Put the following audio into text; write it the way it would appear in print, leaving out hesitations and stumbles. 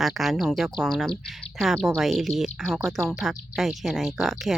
อาการของเจ้าของนำ ถ้าบ่ไหวอีหลี เฮาก็ต้องพักได้แค่ไหนก็แค่